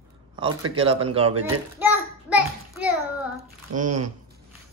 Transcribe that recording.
I'll pick it up and garbage it.